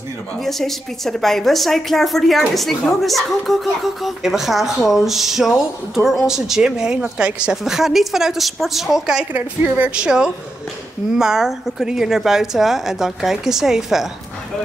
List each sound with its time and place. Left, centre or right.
0.4 s a woman's voice: centre
9.3 s a woman's voice: right; by 14.0 s centre